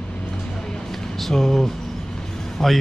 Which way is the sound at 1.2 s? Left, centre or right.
Centre.